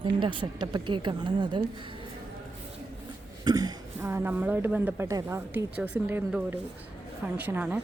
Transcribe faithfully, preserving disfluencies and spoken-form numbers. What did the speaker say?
ഇതിന്റെ സെറ്റപ്പൊക്കെ കാണുന്നത്. ആ, നമ്മളുമായിട്ട് ബന്ധപ്പെട്ട എല്ലാ ടീച്ചേഴ്സിന്റെ എന്തോ ഒരു ഫങ്ഷനാണ്.